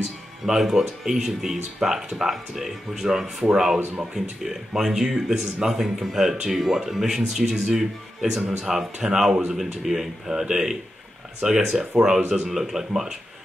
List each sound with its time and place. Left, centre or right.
0.6 s speech: centre